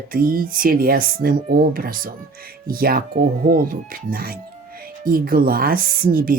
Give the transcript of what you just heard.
Телесным образом, яко голубь нань, и глас с небесе.